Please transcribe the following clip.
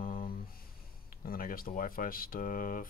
And then I guess the Wi-Fi stuff.